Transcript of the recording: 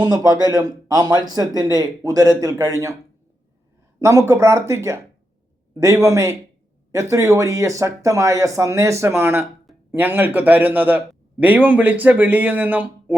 3 പകലും ആ മത്സ്യത്തിന്റെ ഉദരത്തിൽ കഴിഞ്ഞു. നമുക്ക് പ്രാർത്ഥിക്കാം. ദൈവമേ, എത്രയോ വലിയ ശക്തമായ സന്ദേശമാണ് ഞങ്ങൾക്ക് തരുന്നത്. ദൈവം വിളിച്ച വിളിയിൽ നിന്നും.